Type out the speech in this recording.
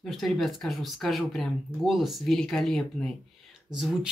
Ну что, ребят, скажу прям, голос великолепный, звучит.